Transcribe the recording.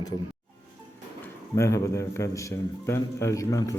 Olun. Merhaba değerli kardeşlerim. Ben Ercüment.